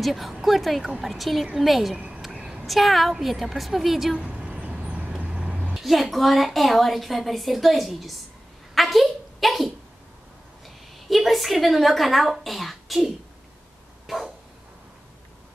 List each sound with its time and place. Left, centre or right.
0.0 s a woman's voice: centre
2.0 s a sound: centre
2.6 s a woman's voice: centre
4.2 s vehicle: centre
5.3 s vehicle: centre
5.8 s a woman's voice: centre
8.7 s a sound: centre
11.1 s a woman's voice: centre
14.0 s dog: centre